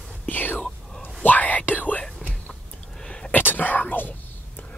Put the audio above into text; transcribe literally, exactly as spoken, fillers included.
You why I do it. It's normal.